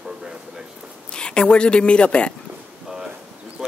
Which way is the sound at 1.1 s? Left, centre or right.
Centre.